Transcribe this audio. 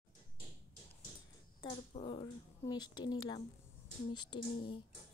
তারপর মিষ্টি নিলাম, মিষ্টি নিয়ে।